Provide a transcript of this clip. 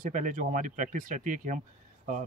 से पहले जो हमारी प्रैक्टिस रहती है कि हम